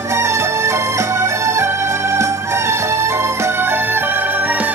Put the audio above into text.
(no speech)